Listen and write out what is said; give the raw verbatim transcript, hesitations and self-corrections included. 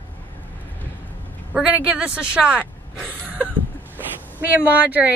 We're gonna give this a shot. Me and Madre.